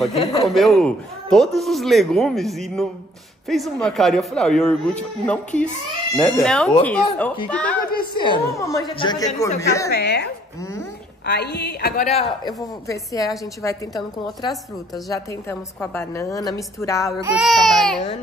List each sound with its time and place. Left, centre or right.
0.1 s speech: left
0.5 s speech: centre
8.1 s a woman's voice: centre
9.8 s a woman's voice: left
12.1 s a woman's voice: centre
17.4 s speech: centre